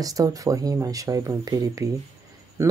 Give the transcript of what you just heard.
Stopped for him and Shuaibu in PDP.